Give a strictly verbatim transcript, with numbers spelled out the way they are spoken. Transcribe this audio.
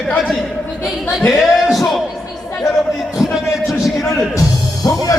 까지 계속 여러분이 투쟁해 주시기를 동의하시.